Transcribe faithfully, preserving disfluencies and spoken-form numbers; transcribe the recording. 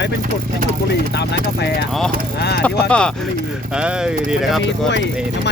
เป็นจุดที่จุดบุหรี่ตามร้านกาแฟอะ อ๋อ อ่าที่ว่าจุดบุหรี่ เอ้ยดีนะครับทุกคน มันจะมีถ้วย นี่ น้ำมัน